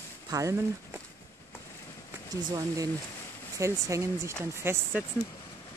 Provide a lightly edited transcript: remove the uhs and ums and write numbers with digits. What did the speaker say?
Palmen, die so an den Felshängen sich dann festsetzen.